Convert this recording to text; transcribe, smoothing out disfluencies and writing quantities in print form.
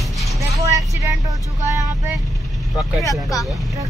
देखो एक्सीडेंट हो चुका है यहाँ पे, ट्रक का एक्सीडेंट हो गया। ट्रक।